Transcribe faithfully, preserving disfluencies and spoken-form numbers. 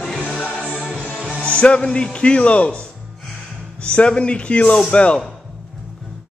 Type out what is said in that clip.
seventy kilos. seventy kilo bell.